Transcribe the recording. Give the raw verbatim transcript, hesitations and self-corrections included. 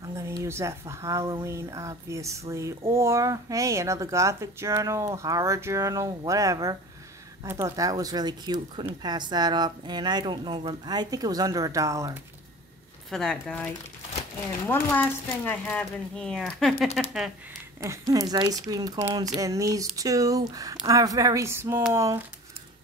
I'm gonna use that for Halloween, obviously. Or, hey, another gothic journal, horror journal, whatever. I thought that was really cute. Couldn't pass that up. And I don't know, I think it was under a dollar for that guy. And one last thing I have in here is ice cream cones. And these two are very small.